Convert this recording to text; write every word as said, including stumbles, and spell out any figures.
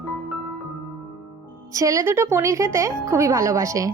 ছেলে দুটো পনির খেতে খুবই ভালোবাসে।